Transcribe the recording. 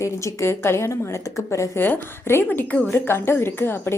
தெரிஞ்சுக்கு கல்யாணம் ஆனதுக்கு பிறகு ரேவதிக்கு ஒரு கண்டம் இருக்கு அப்படி.